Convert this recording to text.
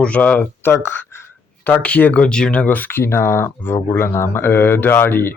Że takiego dziwnego skina w ogóle nam dali.